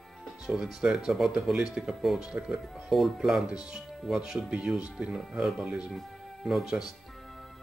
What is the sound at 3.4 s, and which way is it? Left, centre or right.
Speech, centre.